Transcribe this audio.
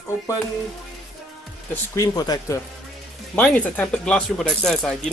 Open the screen protector. Mine is a tempered glass screen protector as I did